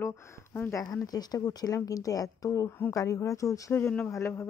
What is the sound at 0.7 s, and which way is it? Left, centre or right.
Speech, left.